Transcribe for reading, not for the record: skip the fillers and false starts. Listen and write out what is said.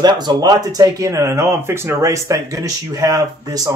That was a lot to take in, and I know I'm fixing to race. Thank goodness you have this.